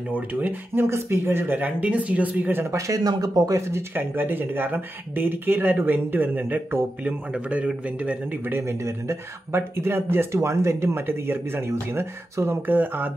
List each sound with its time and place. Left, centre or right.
0.1 s speech: right
3.0 s speech: right
3.9 s speech: right
7.1 s speech: centre
8.6 s speech: right